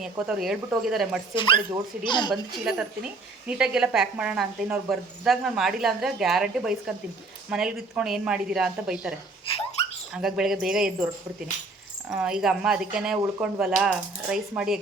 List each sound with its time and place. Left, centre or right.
0.0 s a woman's voice: centre
2.0 s speech: centre
2.3 s a woman's voice: centre
9.5 s speech: left
10.2 s a woman's voice: centre
12.1 s a woman's voice: centre